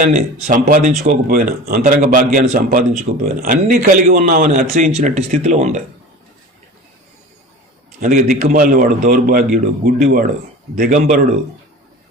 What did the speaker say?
సంపాదించుకోకపోయినా, అంతరంగ భాగ్యాన్ని సంపాదించుకోకపోయినా అన్నీ కలిగి ఉన్నామని అతిశయించినట్టు స్థితిలో ఉంది. అందుకే దిక్కుమాలిన వాడు, దౌర్భాగ్యుడు, గుడ్డివాడు, దిగంబరుడు.